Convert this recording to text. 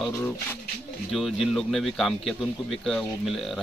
और जो जिन लोग ने भी काम किया तो उनको भी वो मिले।